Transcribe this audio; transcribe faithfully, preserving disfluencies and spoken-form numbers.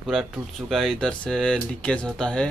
पूरा टूट चुका है, इधर से लीकेज होता है।